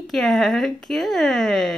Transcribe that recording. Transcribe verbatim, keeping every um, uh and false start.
Go. Good.